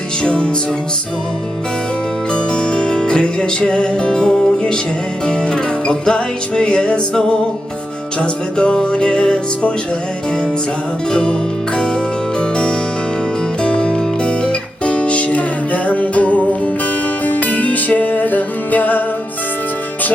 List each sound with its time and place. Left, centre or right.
0.2 s music: centre
2.3 s music: centre
11.1 s music: centre
12.4 s music: centre; by 19.0 s left